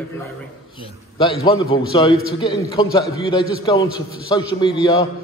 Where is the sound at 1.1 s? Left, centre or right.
Centre.